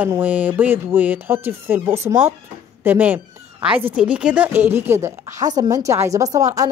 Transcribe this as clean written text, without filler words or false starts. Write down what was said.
وبيض وتحطي في البقسماط، تمام. عايزه تقليه كده أقلية كده حسب ما انت عايزه، بس طبعا أنا.